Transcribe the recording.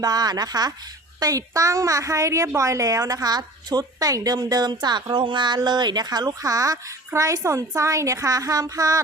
บาร์นะคะติดตั้งมาให้เรียบร้อยแล้วนะคะ ชุดแต่งเดิมๆจากโรงงานเลยนะคะ ลูกค้าใครสนใจนะคะห้ามพลาด